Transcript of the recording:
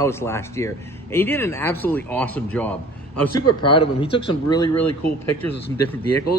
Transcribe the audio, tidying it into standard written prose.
House last year, and he did an absolutely awesome job. I'm super proud of him. He took some really, really cool pictures of some different vehicles.